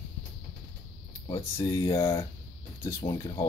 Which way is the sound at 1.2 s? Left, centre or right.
Centre.